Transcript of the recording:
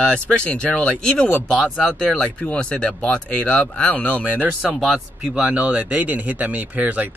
Especially in general, like even with bots out there, like people want to say that bots ate up. I don't know, man. There's some bots, people I know that they didn't hit that many pairs like